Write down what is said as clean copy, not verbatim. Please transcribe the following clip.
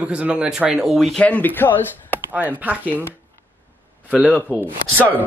Because I'm not going to train all weekend because I am packing for Liverpool. So,